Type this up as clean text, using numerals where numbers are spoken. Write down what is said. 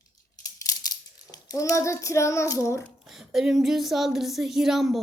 Bunun adı Tiranozor. Ölümcül saldırısı Hirambo.